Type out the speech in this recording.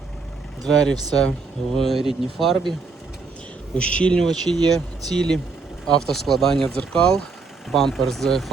Двері все в рідній фарбі. Ущільнювачі є цілі, автоскладання дзеркал, бампер з